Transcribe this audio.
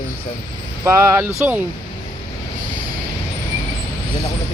Palusong. Diyan ako.